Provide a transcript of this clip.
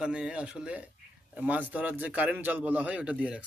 এখানে আসলে মাছ ধরার যে কারেন্ট জাল বলা হয় ওটা দিয়ে রাখছে।